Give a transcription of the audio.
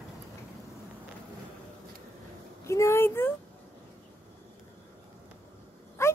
Günaydın. Ay.